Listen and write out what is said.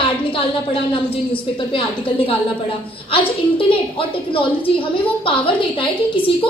Add निकालना पड़ा, ना मुझे न्यूज़पेपर पे आर्टिकल निकालना पड़ा। आज इंटरनेट और टेक्नोलॉजी हमें वो पावर देता है कि किसी को।